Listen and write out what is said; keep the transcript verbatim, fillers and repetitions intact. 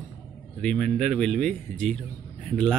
Remainder will be zero. And last.